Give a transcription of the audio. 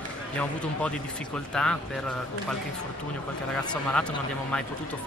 Abbiamo avuto un po' di difficoltà per qualche infortunio, qualche ragazzo ammalato, non abbiamo mai potuto